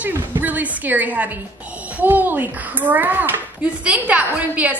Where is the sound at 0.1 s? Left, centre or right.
Right.